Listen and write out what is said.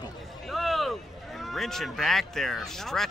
And Rinchen back there, stretch.